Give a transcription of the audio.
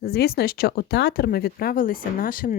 Звісно, що у театр ми відправилися нашим.